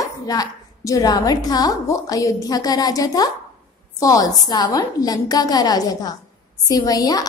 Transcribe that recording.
जो रावण था वो अयोध्या का राजा था। फॉल्स, रावण लंका का राजा था। सेवैयां।